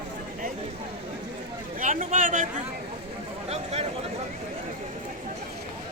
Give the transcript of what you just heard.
हान्नु।